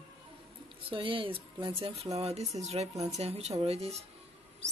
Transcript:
So here is plantain flour. This is dry plantain which I already.